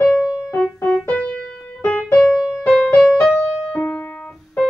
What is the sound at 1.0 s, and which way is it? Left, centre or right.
Keyboard, left.